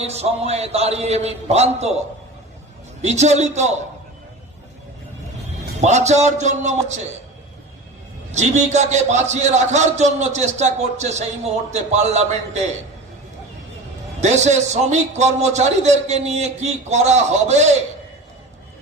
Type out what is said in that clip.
সময়ে দাঁড়িয়ে বিভ্রান্ত, বিচলিত, বাঁচার জন্য হচ্ছে, জীবিকাকে বাঁচিয়ে রাখার জন্য চেষ্টা করছে। সেই মুহূর্তে পার্লামেন্টে দেশের শ্রমিক কর্মচারীদেরকে নিয়ে কি করা হবে?